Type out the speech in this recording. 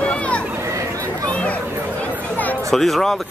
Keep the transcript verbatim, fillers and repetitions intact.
So these are all the